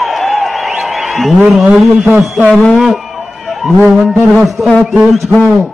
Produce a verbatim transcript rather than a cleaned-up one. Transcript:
నువ్వు రౌడీలతో వస్తావో నువ్వు ఒంటరిగా వస్తావో తేల్చుకో.